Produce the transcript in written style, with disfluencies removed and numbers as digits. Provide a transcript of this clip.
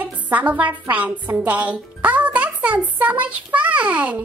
with some of our friends someday. Oh, that sounds so much fun!